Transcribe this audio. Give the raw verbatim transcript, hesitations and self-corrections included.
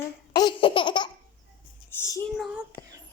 Şinop.